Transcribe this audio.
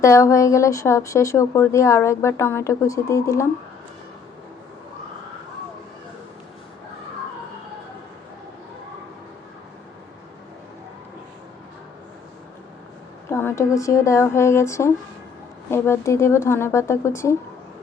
দেওয়া হয়ে গেলে সব শেষে উপর দিয়ে আরও একবার টমেটো কুচি দিয়ে দিলাম। টমেটো কুচিও দেওয়া হয়ে গেছে। এবার দিয়ে দেবো ধনে পাতা কুচি।